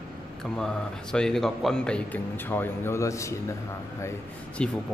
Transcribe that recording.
咁啊，所以呢個軍備競賽用咗好多錢啦嚇，係支付寶。